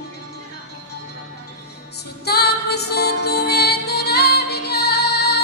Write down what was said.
Sott'acqua e sotto vento naviga.